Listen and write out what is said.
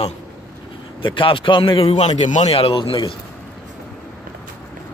The cops come, nigga, we want to get money out of those niggas.